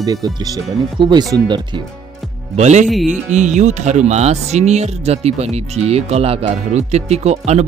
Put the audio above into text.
डुबेको दृश्य पनि खुबै सुन्दर थियो। भले ही यी युथहरूमा सिनियर जति पनि थिए कलाकारहरू, त्यतिको अनुभव।